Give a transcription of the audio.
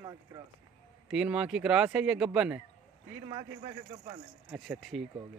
3 माह की क्रॉस है या गब्बन है? 3 माह की गब्बन है। अच्छा, ठीक हो गया।